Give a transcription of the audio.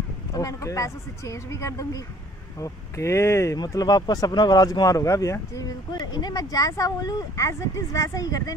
तो मैं इनको पैसों से चेंज भी कर दूंगी। ओके, मतलब आपका सपना का राजकुमार होगा अभी है? जी बिल्कुल, इन्हें मैं जैसा बोलूँ as it is वैसा ही करते हैं।